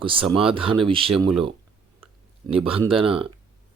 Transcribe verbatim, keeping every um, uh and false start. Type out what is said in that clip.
సమాధాన విషయములో నిబంధన.